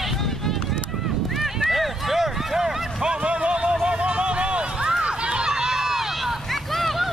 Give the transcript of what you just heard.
Eric, Eric, Eric. Home, home, home, home, home, home, home, home.